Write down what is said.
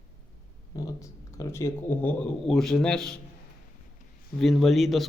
От. Коротше, як уженеш в інваліда.